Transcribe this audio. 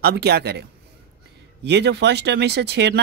अब क्या करें, ये जो फर्स्ट टर्म इसे छेड़ना।